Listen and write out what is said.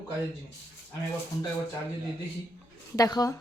কাজের জিনিস। আমি একবার ফোনটা একবার চার্জে দিয়ে দেখি। দেখো।